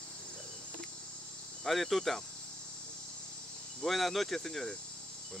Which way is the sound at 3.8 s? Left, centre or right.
Centre.